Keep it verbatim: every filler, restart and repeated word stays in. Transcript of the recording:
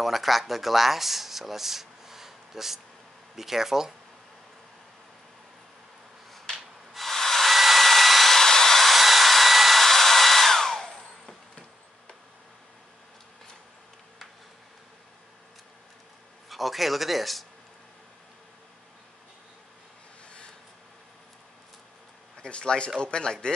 I wanna crack the glass, so let's just be careful. Okay, look at this. I can slice it open like this.